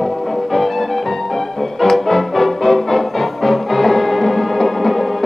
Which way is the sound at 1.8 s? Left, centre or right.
Centre.